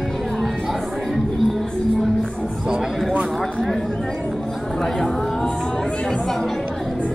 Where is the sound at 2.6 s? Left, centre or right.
Centre.